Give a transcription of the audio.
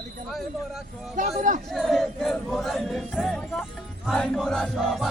আয় মোরা সবাই।